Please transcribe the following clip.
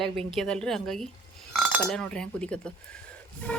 ಬೆಂಕಿ ಅದಲ್ರಿ, ಹಂಗಾಗಿ ಪಲ್ಯ ನೋಡ್ರಿ ಹೆಂಗೆ ಕುದಿಕತ್ತದ.